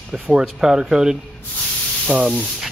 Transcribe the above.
before it's powder coated.